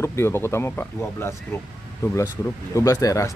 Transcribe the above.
Grup di Babakutomo, Pak? 12 grup. 12 grup, 12 daerah.